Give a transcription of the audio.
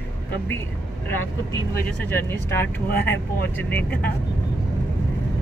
कभी रात को 3 बजे से जर्नी स्टार्ट हुआ है पहुंचने का।